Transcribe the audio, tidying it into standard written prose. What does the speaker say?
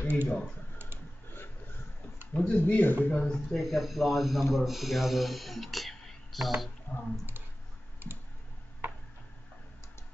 Age also, which is weird because they kept large number together. And